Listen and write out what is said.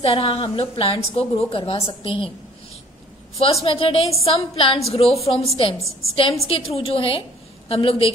तरह हम लोग प्लांट्स को ग्रो करवा सकते हैं। फर्स्ट मेथड है some plants grow from stems. Stems के थ्रू जो है हम लोग।